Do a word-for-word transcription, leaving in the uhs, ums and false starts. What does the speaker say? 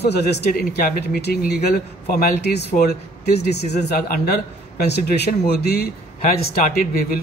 Suggested in cabinet meeting. Legal formalities for these decisions are under consideration. Modi has started. We will.